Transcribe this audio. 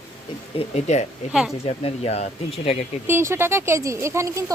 এটা হচ্ছে যে আপনার 300 টাকা কেজি। 300 টাকা কেজি। এখানে কিন্তু।